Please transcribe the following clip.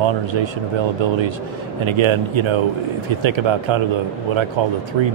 Modernization availabilities. And again, you know, if you think about kind of the what I call the three